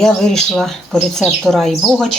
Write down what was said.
Я вирішила по рецепту Раї Богач.